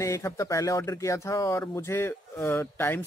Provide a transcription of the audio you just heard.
एक हफ्ता पहले ऑर्डर किया था और मुझे टाइम।